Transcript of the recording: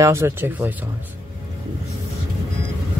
Also Chick-fil-A sauce.